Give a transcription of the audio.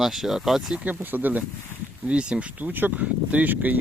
Наші акаційки посадили 8 штучок, трішки їх.